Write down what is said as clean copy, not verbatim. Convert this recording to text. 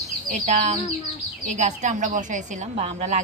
এই গাছটা আমরা বসাইছিলাম বা আমরা।